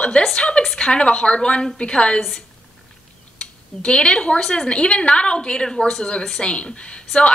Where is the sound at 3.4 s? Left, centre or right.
Left.